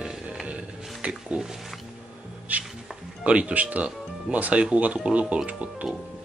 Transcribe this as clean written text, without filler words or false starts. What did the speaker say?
結構しっかりとした、まあ、裁縫がところどころちょこっと。